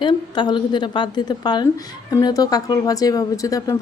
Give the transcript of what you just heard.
তাহলে কিন্তু এটা বাদ দিতে পারেন। এমনি তো কাঁকরোল ভাজি এভাবে যদি আপনি